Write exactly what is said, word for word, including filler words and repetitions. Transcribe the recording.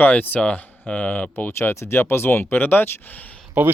Получається, діапазон передач.